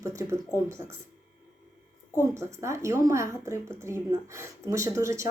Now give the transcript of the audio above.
Потрібен комплекс. Комплекс, да? І омега-3 потрібно, тому що дуже часто.